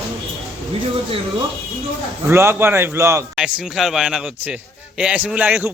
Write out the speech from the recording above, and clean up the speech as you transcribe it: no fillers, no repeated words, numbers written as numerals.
Video করছে কেন গো? Vlog বানাই, vlog. Ice cream খাওয়ার বায়না করছে। এই আইসক্রিমগুলো আগে খুব।